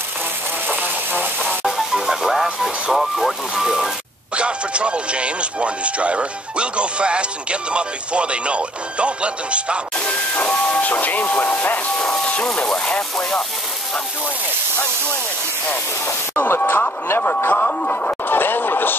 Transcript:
At last they saw Gordon's Hill. Look out for trouble, James, warned his driver. We'll go fast and get them up before they know it. Don't let them stop. So James went faster. Soon they were halfway up. I'm doing it! I'm doing it, he panted. Will the top never come? Then with a